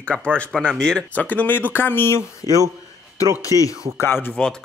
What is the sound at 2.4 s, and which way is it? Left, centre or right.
Speech, right.